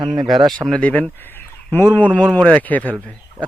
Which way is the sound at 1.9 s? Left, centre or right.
Centre.